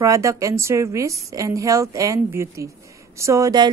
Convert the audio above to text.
Product and service, and health and beauty. So, dahil